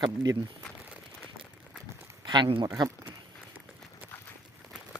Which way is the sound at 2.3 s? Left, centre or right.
Right.